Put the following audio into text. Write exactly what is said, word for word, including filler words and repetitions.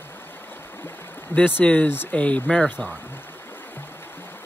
This is a marathon.